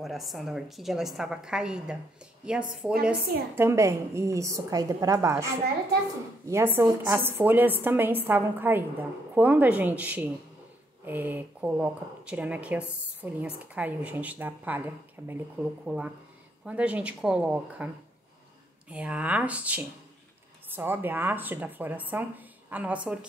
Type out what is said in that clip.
Floração da orquídea, ela estava caída. E as folhas assim, também, isso, caída para baixo. Agora tá assim. E as folhas também estavam caídas. Quando a gente coloca, tirando aqui as folhinhas que caiu, gente, da palha que a Belle colocou lá. Quando a gente coloca a haste, sobe a haste da floração, a nossa orquídea.